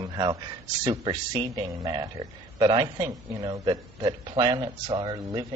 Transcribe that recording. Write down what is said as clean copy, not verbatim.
Somehow superseding matter. But I think, you know, that planets are living.